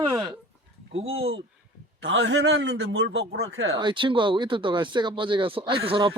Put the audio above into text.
그거 다 해놨는데 뭘 바꾸라 캐? 아이 친구하고 이틀 동안 쇠가 빠져가서 아직도 손 아파.